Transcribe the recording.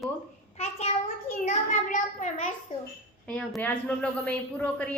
પાછા ઉઠી નવા બ્લોગમાં મળશું. અહીંયા આજનો બ્લોગ અમે અહીં પૂરો કરીએ.